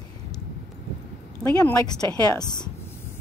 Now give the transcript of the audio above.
Liam likes to hiss.